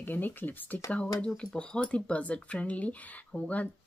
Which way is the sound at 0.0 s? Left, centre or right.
Left.